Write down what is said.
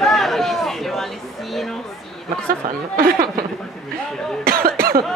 Alessio, Alessino, sì. Ma cosa fanno?